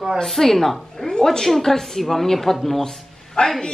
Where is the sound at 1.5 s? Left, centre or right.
Centre.